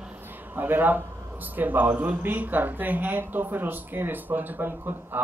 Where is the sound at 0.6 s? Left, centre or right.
Right.